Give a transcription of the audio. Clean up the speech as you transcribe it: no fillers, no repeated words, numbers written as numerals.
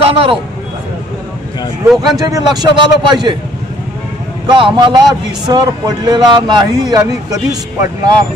जाणार आहोत. लोकांच्या बी लक्षात आलं पाहिजे का आम्हाला विसर पडलेला नाही आणि कधीच पडणार.